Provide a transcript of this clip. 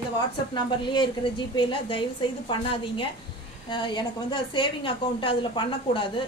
இந்த வாட்ஸ்அப் நம்பர்லேயே இருக்கிற ஜிபேயில் தயவு செய்து பண்ணாதீங்க. எனக்கு வந்து சேவிங் அக்கௌண்ட்டு அதில் பண்ணக்கூடாது.